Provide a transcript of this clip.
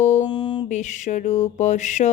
বিশ্বরূপস্য।